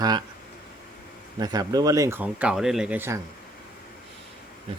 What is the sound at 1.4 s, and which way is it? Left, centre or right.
Speech, centre.